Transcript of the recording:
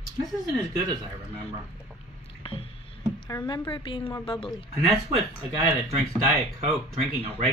This isn't as good as I remember. I remember it being more bubbly. And that's with a guy that drinks Diet Coke drinking a regular.